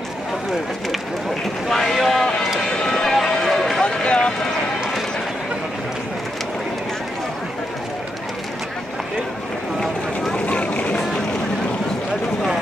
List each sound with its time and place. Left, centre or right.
1.7 s a sound: centre
2.9 s run: centre
3.8 s run: left
10.3 s boat: left